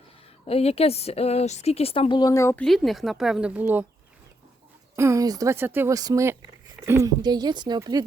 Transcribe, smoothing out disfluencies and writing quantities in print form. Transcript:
Якесь, скількись там було неоплідних, напевне, було з 28 яєць неоплідних.